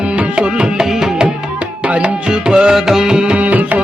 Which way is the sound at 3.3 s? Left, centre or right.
Right.